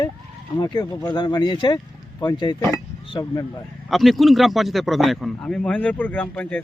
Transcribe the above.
আমাকে উপপ্রধান বানিয়েছে পঞ্চায়েতের সব মেম্বার। আপনি কোন গ্রাম পঞ্চায়েতের প্রধান এখন? আমি মহেন্দ্রপুর গ্রাম পঞ্চায়েত।